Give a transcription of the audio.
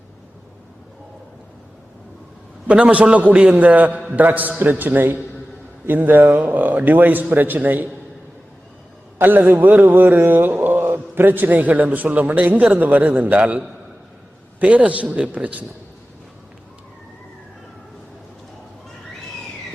இப்போ நம்ம சொல்லக்கூடிய இந்த ட்ரக்ஸ் பிரச்சனை, இந்த டிவைஸ் பிரச்சனை, அல்லது வேறு வேறு பிரச்சனைகள் என்று சொல்ல முடியாது, எங்கிருந்து வருது என்றால் பேரரசுடைய பிரச்சனை.